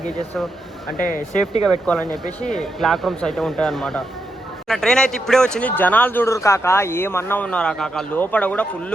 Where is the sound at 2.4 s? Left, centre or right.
Centre.